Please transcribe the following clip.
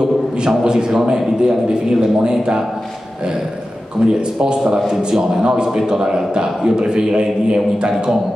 Diciamo così, secondo me l'idea di definirle moneta, come dire, sposta l'attenzione, no, rispetto alla realtà. Io preferirei dire unità di conto.